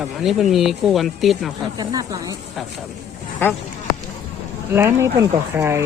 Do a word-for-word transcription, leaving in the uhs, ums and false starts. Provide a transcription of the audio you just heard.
อันนี้มันมีกู้วันติดเนาะครับ กันหน้าหลัง ครับครับครับ ร้านนี้เป็นก็ขาย